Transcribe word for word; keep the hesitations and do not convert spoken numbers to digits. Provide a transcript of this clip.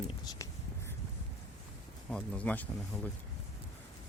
Качки. Однозначно не голодні.